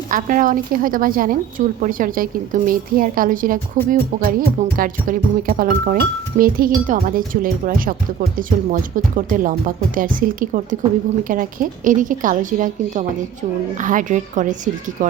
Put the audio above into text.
আপনারা অনেকে হয়তো বা জানেন, চুল পরিচর্যায় কিন্তু মেথি আর কালোজিরা খুবই উপকারী এবং কার্যকরী ভূমিকা পালন করে। মেথি কিন্তু আমাদের চুলের গোড়া শক্ত করতে, চুল মজবুত করতে, লম্বা করতে আর সিল্কি করতে খুবই ভূমিকা রাখে। এদিকে কালোজিরা কিন্তু আমাদের চুল হাইড্রেট করে, সিল্কি করে।